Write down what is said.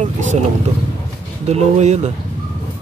Isa lang to. Dalawa yan ah.